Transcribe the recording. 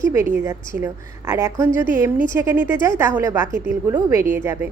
বেরিয়ে যাচ্ছিল। আর এখন যদি এমনি ছেঁকে নিতে যাই তাহলে বাকি তিলগুলোও বেরিয়ে যাবে।